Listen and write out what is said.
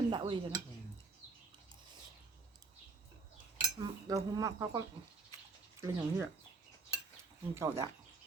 แบบอุ้ยเลยนะ เดี๋ยวผมมาเขาก็ เป็นอย่างนี้แหละ มันสดอะ